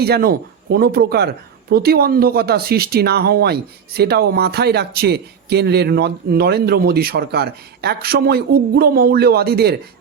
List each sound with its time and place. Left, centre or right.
0.0 s speech: right